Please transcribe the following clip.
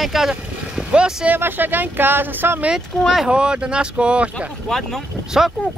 Em casa. Você vai chegar em casa somente com as rodas nas costas. Só com o quadro, não? Só com o